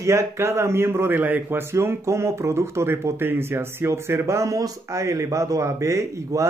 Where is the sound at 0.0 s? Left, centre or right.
Right.